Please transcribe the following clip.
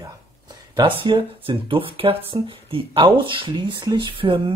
Das hier sind Duftkerzen, die ausschließlich für